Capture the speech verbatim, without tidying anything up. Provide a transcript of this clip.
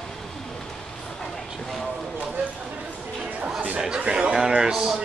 See nice granite counters.